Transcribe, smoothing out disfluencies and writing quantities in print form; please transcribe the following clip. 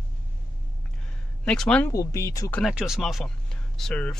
Next one will be to connect your smartphone. So